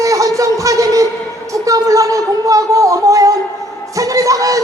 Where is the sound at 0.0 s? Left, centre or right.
Right.